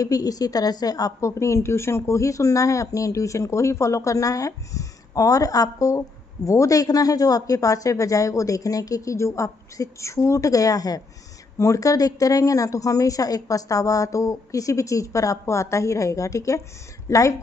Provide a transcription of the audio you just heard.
भी इसी तरह से आपको अपनी इंट्यूशन को ही सुनना है, अपनी इंट्यूशन को ही फॉलो करना है और आपको वो देखना है जो आपके पास है, बजाय वो देखने के कि जो आपसे छूट गया है। मुड़कर देखते रहेंगे ना तो हमेशा एक पछतावा तो किसी भी चीज़ पर आपको आता ही रहेगा, ठीक है। लाइफ।